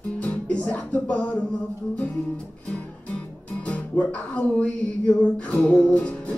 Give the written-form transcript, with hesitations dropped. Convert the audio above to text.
Is at the bottom of the lake, where I'll leave your cold.